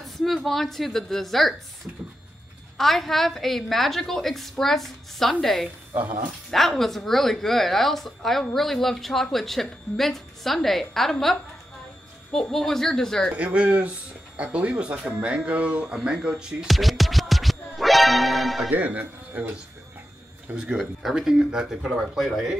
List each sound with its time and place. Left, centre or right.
0.0 s a woman's voice: centre
2.8 s a woman's voice: centre
13.3 s speech: centre
16.7 s music: centre
18.7 s speech: right
20.5 s a woman's voice: centre